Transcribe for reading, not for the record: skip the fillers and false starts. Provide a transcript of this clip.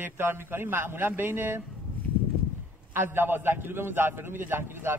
هکتار می‌کاریم معمولا بین از 12 کیلو بهمون زعفرون می‌ده، 10 کیلو.